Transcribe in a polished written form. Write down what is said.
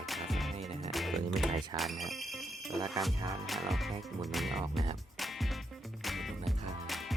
ชาร์จให้นะฮะตัวนี้เป็นสายชาร์จนะฮะ เวลาการชาร์จนะฮะเราแค่หมุนตรงนี้ออกนะครับ หมุนตรงด้านข้าง